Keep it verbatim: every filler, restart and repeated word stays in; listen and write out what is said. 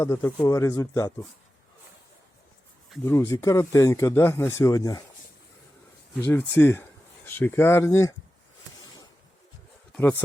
До такого результату. Друзі, коротенько, да, на сьогодні. Живці шикарні. Процес.